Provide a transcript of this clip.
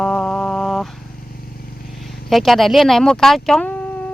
Yog cas daim liaj no muaj kab coob.